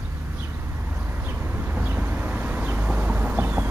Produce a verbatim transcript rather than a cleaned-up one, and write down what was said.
(no speech)